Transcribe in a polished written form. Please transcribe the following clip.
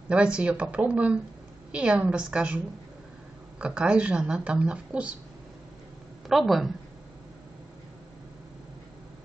Давайте ее попробуем, и я вам расскажу, какая же она там на вкус. Пробуем.